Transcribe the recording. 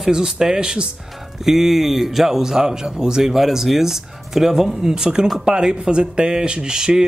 Fiz os testes e já usava, já usei várias vezes. Falei, ah, vamos, só que eu nunca parei para fazer teste de cheiro.